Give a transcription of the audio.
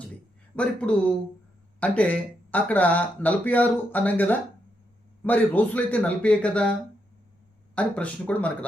మరి ఇప్పుడు అంటే అక్కడ 46 అన్నాం కదా, మరి రోజులైతే 40 కదా అని ప్రశ్న కూడా మనకు.